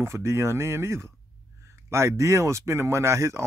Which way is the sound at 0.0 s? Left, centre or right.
Right.